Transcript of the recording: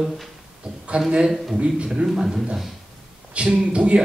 북한 내 우리 편을 만든다. 친북이.